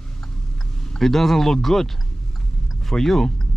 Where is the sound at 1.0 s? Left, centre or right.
Centre.